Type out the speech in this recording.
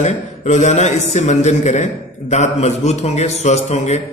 रोजाना इससे मंजन करें, दांत मजबूत होंगे, स्वस्थ होंगे।